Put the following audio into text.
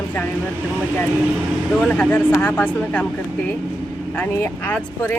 शाळेवर कर्मचारी 2006पासनं काम करते आणि आजपर्यंत.